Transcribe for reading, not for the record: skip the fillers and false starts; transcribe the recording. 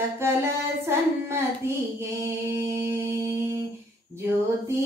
ಸಕಲ ಸನ್ಮತಿಗೆ ಜ್ಯೋತಿ.